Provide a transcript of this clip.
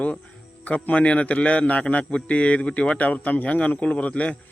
ಕಪ್ಪು ಮಣ್ಣು ಏನತ್ತಿರಲೆ 4 4 ಬುಟ್ಟಿ 5 ಬುಟ್ಟಿ ಒಟ್ಟು ಅವ್ರು ತಮ್ಗೆ ಹೆಂಗೆ ಅನುಕೂಲ ಬರುತ್ತೆ.